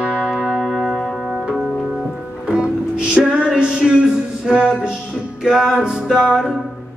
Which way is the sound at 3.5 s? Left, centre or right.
Centre.